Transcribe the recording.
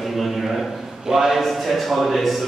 Money, right? Why is Tet Holiday so